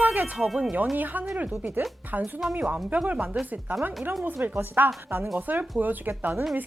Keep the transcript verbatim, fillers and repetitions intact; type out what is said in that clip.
하게 접은 연이 하늘을 누비듯 단순함이 완벽을 만들 수 있다면 이런 모습일 것이다 라는 것을 보여주겠다는.